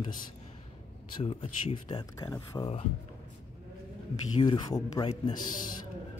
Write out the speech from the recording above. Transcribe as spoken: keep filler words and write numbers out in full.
To achieve that kind of uh, beautiful brightness.